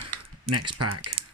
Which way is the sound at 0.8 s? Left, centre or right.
Right.